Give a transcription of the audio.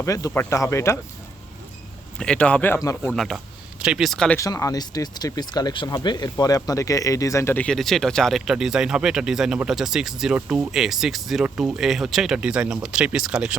হবে, দুপাট্টা হবে এটা, এটা হবে আপনার ওড়নাটা। Three piece collection, unstitch three piece collection হবে। এরপরে আপনাদেরকে এই ডিজাইনটা দেখিয়ে দিচ্ছি, এটা হচ্ছে আরেকটা ডিজাইন হবে। এটা ডিজাইন নম্বরটা হচ্ছে 602A, 602A হচ্ছে এটা design number, three piece collection.